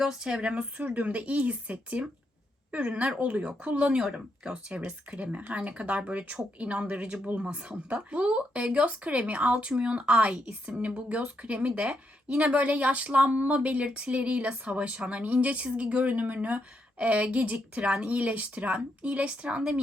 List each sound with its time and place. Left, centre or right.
0.0 s speech: centre
0.5 s a woman's voice: right
4.9 s a woman's voice: right